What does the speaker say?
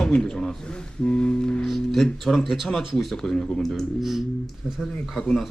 하고 있는데 전화 왔어요. 저랑 대차 맞추고 있었거든요, 그분들. 사장님 가고 나서.